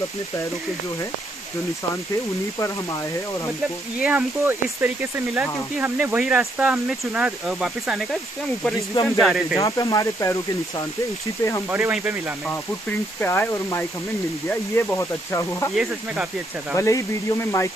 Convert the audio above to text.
अपने पैरों के जो है जो निशान थे उन्हीं पर हम आए हैं और मतलब ये हमको इस तरीके से मिला। हाँ। क्योंकि हमने वही रास्ता हमने चुना वापस आने का जिसपे हम ऊपर जा रहे थे, जहाँ पे हमारे पैरों के निशान थे उसी पे हम, और ये वहीं पे मिला हमें। हाँ, फुटप्रिंट्स पे आए और माइक हमें मिल गया। ये बहुत अच्छा हुआ, ये सच में काफी अच्छा था। भले ही वीडियो में माइक।